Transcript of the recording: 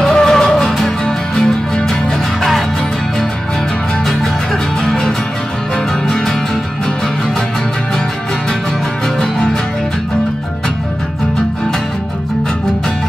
(no speech)